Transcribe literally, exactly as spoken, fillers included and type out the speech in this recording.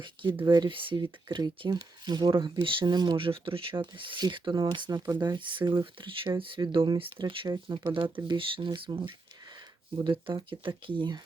Легкі двері всі відкриті. Ворог більше не може втручатись. Всі, хто на вас нападають, сили втрачають, свідомість втрачають, нападати більше не зможуть. Буде так і так і є.